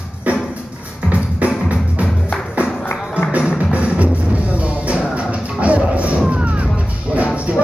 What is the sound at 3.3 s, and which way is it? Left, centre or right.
Music, right.